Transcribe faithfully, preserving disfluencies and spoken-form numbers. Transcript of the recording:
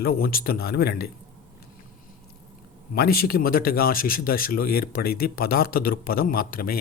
ఉంచుతున్నాను, వినండి. మనిషికి మొదటగా శిశు దశలో ఏర్పడేది పదార్థ దృక్పథం మాత్రమే.